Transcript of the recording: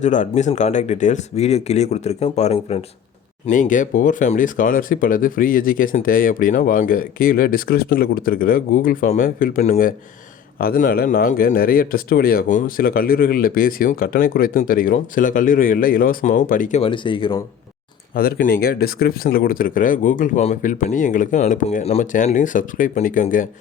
இதோட admission contact details video கீழே கொடுத்துருக்கேன், பாருங்கள் ஃப்ரெண்ட்ஸ். நீங்கள் poor family scholarship அல்லது ஃப்ரீ எஜுகேஷன் தேவை அப்படின்னா வாங்க, கீழே டிஸ்கிரிப்ஷனில் கொடுத்துருக்கிற கூகுள் ஃபார்மை ஃபில் பண்ணுங்கள். அதனால் நாங்கள் நிறைய ட்ரஸ்ட் வழியாகவும் சில கல்லூரிகளில் பேசியும் கட்டணம் குறைத்தும் தருகிறோம். சில கல்லூரிகளில் இலவசமாகவும் படிக்க வழி செய்கிறோம். அதற்கு நீங்கள் டிஸ்கிரிப்ஷனில் கொடுத்துருக்கிற கூகுள் ஃபார்மை ஃபில் பண்ணி எங்களுக்கு அனுப்புங்க. நம்ம சேனலையும் சப்ஸ்கிரைப் பண்ணிக்கோங்க.